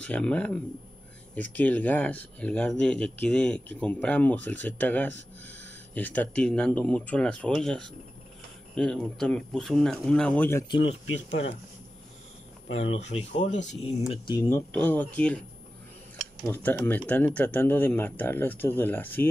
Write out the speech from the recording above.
Se llama? Es que el gas de aquí que compramos, el Z-Gas, está tiznando mucho las ollas. Miren, ahorita me puse una olla aquí en los pies para los frijoles y me tiznó todo aquí. Me están tratando de matar estos de la CIA.